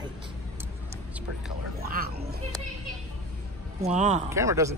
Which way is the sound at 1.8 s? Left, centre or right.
Right.